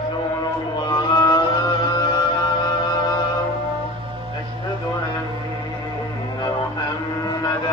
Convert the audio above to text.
رسول الله. أشهد أن محمدا.